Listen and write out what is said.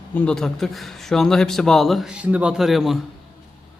Bunu da taktık. Şu anda hepsi bağlı. Şimdi bataryamı